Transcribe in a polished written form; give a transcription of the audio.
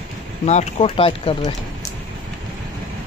नट को टाइट कर रहे हैं।